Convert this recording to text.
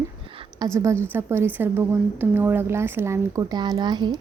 आजूबाजूचा परिसर बघून तुम्ही ओळखला असेल आम्ही कुठे आलो आहे.